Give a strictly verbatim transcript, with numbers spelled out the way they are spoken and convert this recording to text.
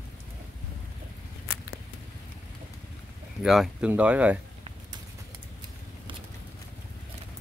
Rồi, tương đối rồi.